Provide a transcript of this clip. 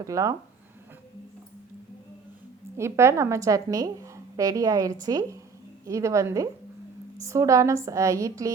இப்போ நம்ம சட்னி ரெடி ஆயிடுச்சு. இது வந்து சூடான இட்லி.